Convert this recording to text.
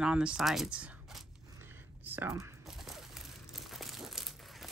On the sides. So.